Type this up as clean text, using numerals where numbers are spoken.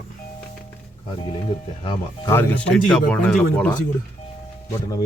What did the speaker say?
கார்கில் எங்கே இருக்கு? ஆமாம், கார்கில் ஸ்ட்ரெயிட்டாக போனால் போகலாம். பட் நம்ம